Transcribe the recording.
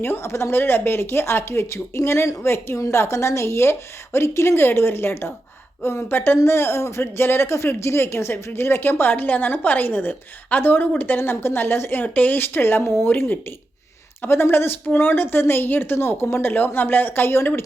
അപ്പോൾ നമ്മളൊരു ഡബയിലേക്ക് ആക്കി വെച്ചു. ഇങ്ങനെ ഉണ്ടാക്കുന്ന നെയ്യ് ഒരിക്കലും കേട് വരില്ല കേട്ടോ. പെട്ടെന്ന് ചിലരൊക്കെ ഫ്രിഡ്ജിൽ വെക്കും. ഫ്രിഡ്ജിൽ വെക്കാൻ പാടില്ല എന്നാണ് പറയുന്നത്. അതോടുകൂടി തന്നെ നമുക്ക് നല്ല ടേസ്റ്റുള്ള മോരും കിട്ടി. അപ്പോൾ നമ്മളത് സ്പൂണോണ്ട് എടുത്ത് നെയ്യ് എടുത്ത് നോക്കുമ്പോണ്ടല്ലോ, നമ്മൾ കൈ കൊണ്ട് പിടിക്കും.